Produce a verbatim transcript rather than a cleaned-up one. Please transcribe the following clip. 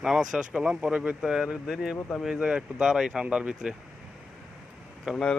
নামাজ শেষ করলাম, পরে কইতে দেরি হইব, তো আমি এই জায়গায় একটু দাঁড়াই ঠান্ডার ভিতরে, কারণ।